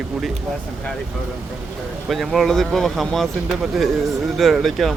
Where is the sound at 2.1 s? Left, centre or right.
Centre.